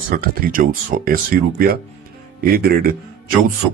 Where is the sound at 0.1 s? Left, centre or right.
Right.